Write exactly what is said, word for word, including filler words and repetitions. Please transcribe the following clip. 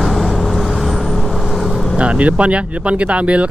Nah, di depan ya, di depan kita ambil.